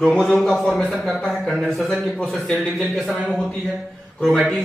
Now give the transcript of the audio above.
Chromosome का formation करता है। कंडेंसेशन की process cell division के समय में होती है। क्रोमेटिन।